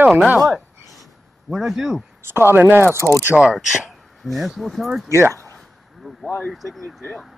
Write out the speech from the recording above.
Now. What? What'd I do? It's called an asshole charge. An asshole charge? Yeah. Why are you taking me to jail?